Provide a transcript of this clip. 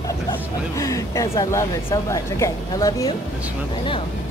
Yes, I love it so much. Okay, I love you. The swivel. I know.